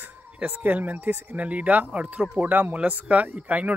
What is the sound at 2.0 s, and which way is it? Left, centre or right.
Speech, centre.